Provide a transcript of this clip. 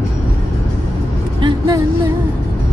Na, na, na.